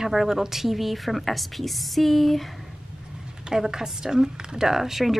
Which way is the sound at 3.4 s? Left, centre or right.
Centre.